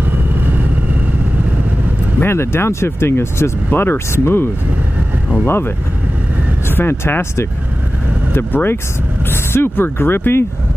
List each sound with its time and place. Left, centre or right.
2.1 s speech: left
6.7 s speech: left